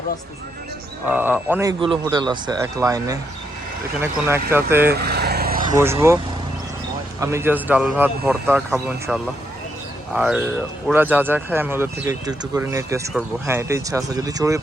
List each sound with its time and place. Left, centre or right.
1.0 s speech: centre
4.7 s speech: centre
4.9 s vehicle: right
5.7 s speech: centre
7.2 s speech: centre